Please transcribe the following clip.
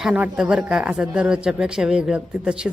छान वाटतं बरं का, असं दररोजच्यापेक्षा वेगळं तिथं.